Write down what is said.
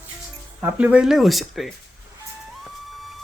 आपली बाई लय हुशार आहे.